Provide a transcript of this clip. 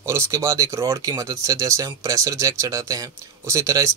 और उसके बाद एक रॉड की मदद से जैसे हम प्रेशर जैक चढ़ाते हैं उसी तरह इस